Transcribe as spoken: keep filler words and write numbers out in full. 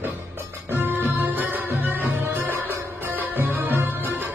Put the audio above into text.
(no speech)